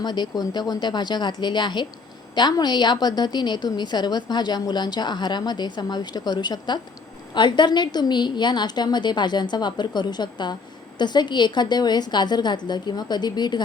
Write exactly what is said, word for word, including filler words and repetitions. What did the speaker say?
मध्ये कोणत्या कोणत्या भाज्या घातलेल्या आहेत. त्यामुळे या पद्धतीने तुम्ही सर्वच भाज्या मुलांच्या आहारामध्ये समाविष्ट करू शकतात. अल्टरनेट तुम्ही या नाश्त्यामध्ये भाज्यांचा वापर करू शकता. जसं की एखाद्या वेळेस गाजर घातलं किंवा कधी बीट.